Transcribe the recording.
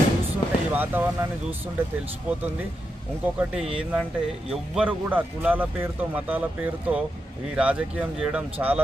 చూస్తుంటే, ఈ వాతావరణాన్ని చూస్తుంటే తెలిసిపోతుంది. ఇంకొకటి ఏంటంటే ఎవ్వరు కూడా కులాల పేరుతో మతాల పేరుతో ఈ రాజకీయం చేయడం చాలా.